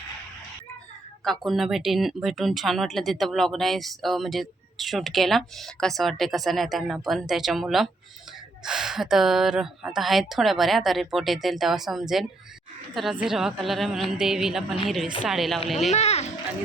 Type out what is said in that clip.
काकूंना भेटून छान वाटलं. तिथं ब्लॉग नाही म्हणजे शूट केला, कसं वाटते कसं नाही त्यांना पण त्याच्यामुळं. तर आता आहेत थोड्या बऱ्या, आता रिपोर्ट येतील तेव्हा समजेल. तर आज हिरवा कलर आहे म्हणून देवीला पण हिरवी साडी लावलेली आहे. आणि.